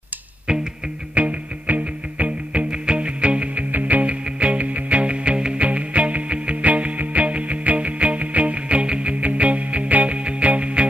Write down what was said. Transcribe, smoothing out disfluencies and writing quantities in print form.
(no speech)